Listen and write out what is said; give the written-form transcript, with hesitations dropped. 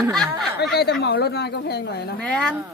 ไปไกลแต่เหมารถมาก็แพงหน่อยนะ แม่น.